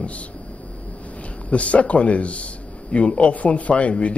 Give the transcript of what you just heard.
The second is you'll often find